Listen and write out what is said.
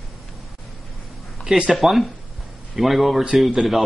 Okay, step one, you want to go over to the developer.